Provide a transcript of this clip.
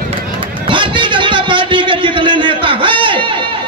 Bharatiya Janata party के जितने नेता हैं।